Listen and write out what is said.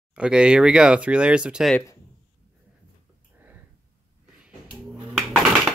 Okay, here we go. 3 layers of tape.